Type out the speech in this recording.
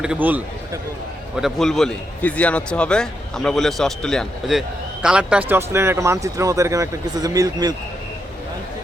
এটা কি ভুল? ওটা ভুল বলি। ফিজিয়ান হচ্ছে হবে, আমরা বলি হচ্ছে অস্ট্রেলিয়ান। ওই যে কালারটা আসছে অস্ট্রেলিয়ান একটা মানচিত্রের মতো, এরকম একটা কিছু যে মিল্ক মিল্ক।